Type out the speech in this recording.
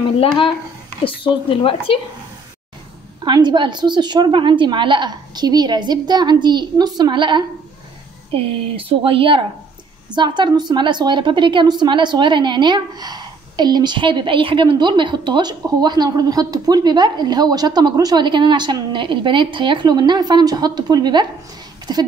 اعمل لها الصوص دلوقتي. عندي بقى الصوص الشوربة، عندي معلقه كبيرة زبدة، عندي نص معلقه صغيرة زعتر، نص معلقه صغيرة بابريكا، نص معلقه صغيرة نعناع. اللي مش حابب اي حاجة من دول ما يحطهاش. هو إحنا المفروض نحط bell pepper اللي هو شطه مجروشه، ولكن أنا عشان البنات هياكلوا منها فأنا مش هحط bell pepper، اكتفيت.